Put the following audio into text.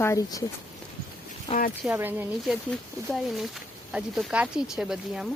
સારી છે. આ છે આપણે નીચેથી ઉતારીને, હજી તો કાચી છે બધી આમાં.